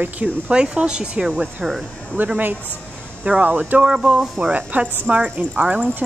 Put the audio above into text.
Cute and playful. She's here with her littermates. They're all adorable. We're at PetSmart in Arlington.